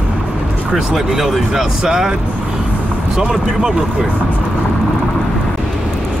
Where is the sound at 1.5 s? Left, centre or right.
Centre.